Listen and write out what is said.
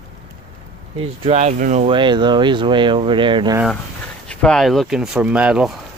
He's driving away though. He's way over there now. He's probably looking for metal.